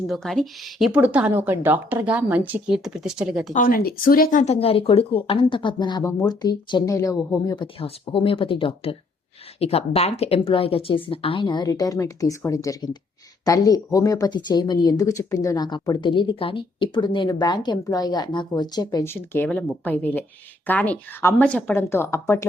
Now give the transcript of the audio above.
కానీ ఇప్పుడు తాను ఒక డాక్టర్గా మంచి కీర్తి ప్రతిష్టలు గతించారు. అవునండి, సూర్యకాంతం గారి కొడుకు అనంత పద్మనాభమూర్తి చెన్నైలో ఓ హోమియోపతి డాక్టర్. ఇక బ్యాంక్ ఎంప్లాయీగా చేసిన ఆయన రిటైర్మెంట్ తీసుకోవడం జరిగింది. తల్లి హోమియోపతి చేయమని ఎందుకు చెప్పిందో నాకు అప్పుడు తెలియదు, కానీ ఇప్పుడు నేను బ్యాంక్ ఎంప్లాయీగా నాకు వచ్చే పెన్షన్ కేవలం 30,000. కానీ అమ్మ చెప్పడంతో అప్పట్లో